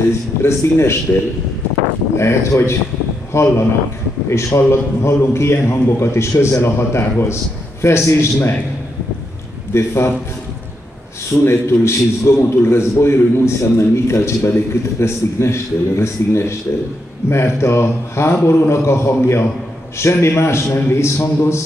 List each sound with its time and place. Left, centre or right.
0.4 s a man's voice: left
2.1 s a man's voice: left
9.8 s a man's voice: left
11.4 s a man's voice: left